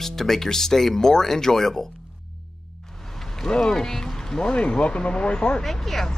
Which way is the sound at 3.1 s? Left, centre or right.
Centre.